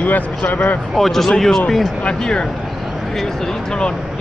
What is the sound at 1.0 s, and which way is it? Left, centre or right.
Speech, centre.